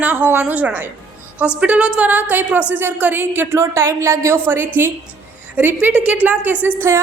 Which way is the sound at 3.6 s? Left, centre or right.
Right.